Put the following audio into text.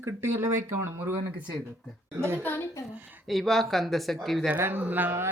கிட்டுகளை வைக்கணும் முருகனுக்கு செய்தது. இவா கந்த சக்தி தானே. நான்.